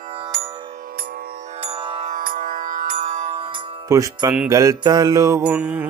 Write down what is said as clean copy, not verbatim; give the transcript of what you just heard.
புஷ்பங்கள் தழுவும்.